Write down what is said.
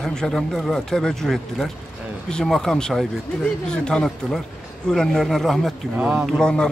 Hemşerimler teveccüh ettiler. Bizi makam sahibi ettiler. Bizi tanıttılar. Ölenlerine rahmet diliyorum. Duranlar.